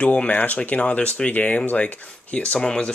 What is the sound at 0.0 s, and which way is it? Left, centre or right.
Speech, left.